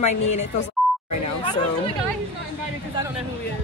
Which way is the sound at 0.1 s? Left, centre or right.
Left.